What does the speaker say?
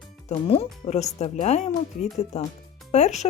Тому розставляємо квіти так. Перша